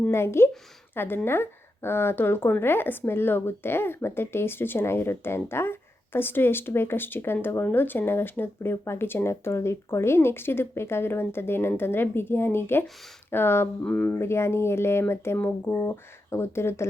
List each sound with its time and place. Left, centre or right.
0.1 s speech: left
13.8 s speech: left
14.2 s speech: left